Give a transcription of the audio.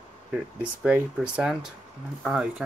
Here, display percent. You can.